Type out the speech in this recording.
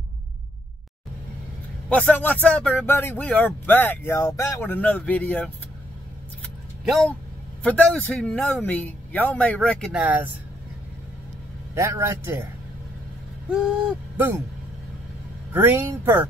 What's up, everybody? We are back, y'all. Back with another video. Y'all, for those who know me, y'all may recognize that right there. Woo, boom. Green purple.